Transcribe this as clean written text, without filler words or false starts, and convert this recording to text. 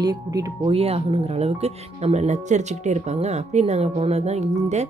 வெளியே கூட்டிகிட்டு போயே ஆகணுங்கிற அளவுக்கு நம்மளை நச்சரிச்சுக்கிட்டே இருப்பாங்க. அப்படி நாங்கள் போனது தான் இந்த.